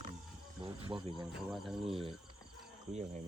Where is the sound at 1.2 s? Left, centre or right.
Centre.